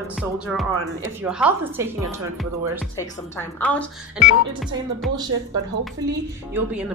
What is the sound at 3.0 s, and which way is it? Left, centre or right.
Music, centre.